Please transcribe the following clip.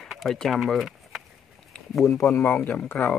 ហើយចាំមើល4000ម៉ោងចាំក្រោយ។